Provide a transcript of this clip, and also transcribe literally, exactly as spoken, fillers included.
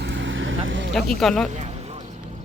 เจ้ากินก่อนรถ